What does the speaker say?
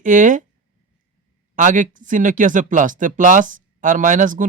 এ আগে চিহ্ন কি আছে? প্লাস, তো প্লাস আর মাইনাস গুণ।